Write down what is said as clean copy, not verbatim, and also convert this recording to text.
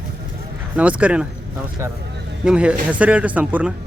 ನಮಸ್ಕಾರ ಅಣ್ಣ. ನಮಸ್ಕಾರ. ನಿಮ್ಮ ಹೆಸರು ಹೇಳ್ರಿ ಸಂಪೂರ್ಣ.